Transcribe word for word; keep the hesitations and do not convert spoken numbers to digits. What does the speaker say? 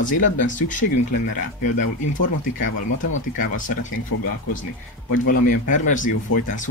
Az életben szükségünk lenne rá, például informatikával, matematikával szeretnénk foglalkozni, vagy valamilyen perverzió folytán.